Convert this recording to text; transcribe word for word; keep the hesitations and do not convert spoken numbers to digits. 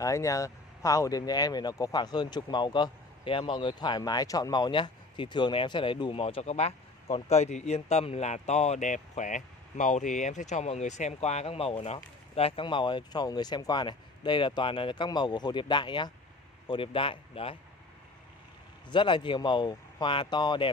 Đấy, nhà hoa hồ điệp nhà em thì nó có khoảng hơn chục màu cơ. Thì em mọi người thoải mái chọn màu nhá. Thì thường là em sẽ lấy đủ màu cho các bác. Còn cây thì yên tâm là to, đẹp, khỏe. Màu thì em sẽ cho mọi người xem qua các màu của nó. Đây, các màu cho mọi người xem qua này. Đây là toàn là các màu của hồ điệp đại nhá. Hồ điệp đại, đấy. Rất là nhiều màu, hoa to đẹp.